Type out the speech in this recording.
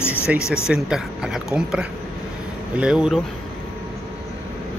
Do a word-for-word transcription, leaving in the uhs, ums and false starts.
dieciséis sesenta a la compra. El euro.